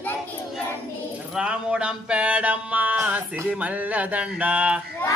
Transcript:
రాముడంపేడమ్మా సిరిమల్లె దండ.